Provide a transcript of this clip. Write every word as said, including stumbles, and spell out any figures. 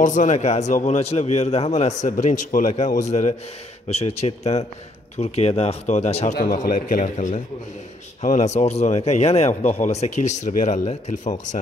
Arzon ekan, aziz obunachilar, bu yerda hamma narsa birinchi qo'l ekan, o'zlari o'sha chetdan, Turkiyadan, Xitoydan shartnoma qilib olib kelar ekanlar. Hamma narsa arzon ekan, yana ham xudo xohlasa kelishtirib beradilar, telefon qilsa.